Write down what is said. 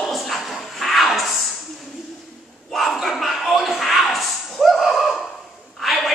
Almost like a house. Well, I've got my own house. I